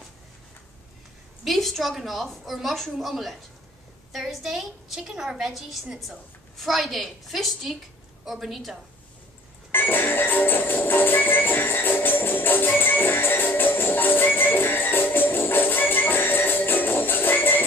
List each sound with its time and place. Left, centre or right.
1.4 s a woman's voice: centre
9.7 s music: left